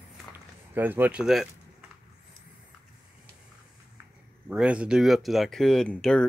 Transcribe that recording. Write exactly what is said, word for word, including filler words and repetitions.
Got as much of that residue up that I could and dirt.